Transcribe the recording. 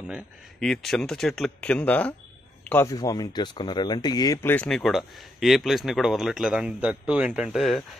ఈ చింత చెట్ల కింద కాఫీ ఫార్మింగ్ చేసుకున్నారు. అంటే ఏ ప్లేస్ని కూడా వదలట్లేదు. అండ్ that ఏంటంటే